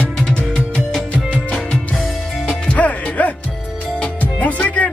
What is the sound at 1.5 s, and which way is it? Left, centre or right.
Music, centre.